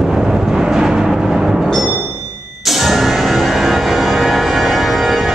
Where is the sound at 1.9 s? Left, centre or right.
Right.